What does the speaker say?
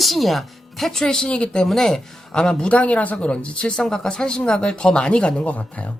신이야. 태초의 신이기 때문에 아마 무당이라서 그런지 칠성각과 산신각을 더 많이 가는 것 같아요.